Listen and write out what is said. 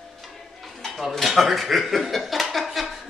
Probably not good.